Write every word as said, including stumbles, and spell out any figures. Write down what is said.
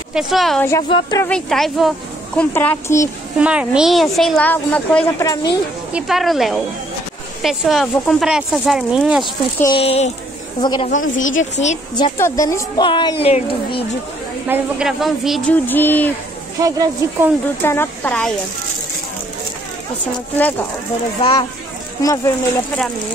Pessoal, eu já vou aproveitar e vou comprar aqui uma arminha, sei lá, alguma coisa pra mim e para o Léo. Pessoal, eu vou comprar essas arminhas porque eu vou gravar um vídeo aqui. Já tô dando spoiler do vídeo, mas eu vou gravar um vídeo de regras de conduta na praia. Vai ser muito legal. Vou levar uma vermelha pra mim.